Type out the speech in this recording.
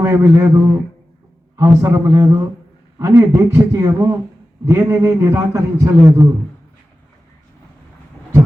ఏమీ లేదు, అవసరం లేదు అని దీక్షితీయము దేనిని నిరాకరించలేదు.